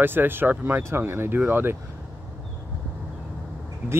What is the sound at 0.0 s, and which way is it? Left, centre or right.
Speech, right.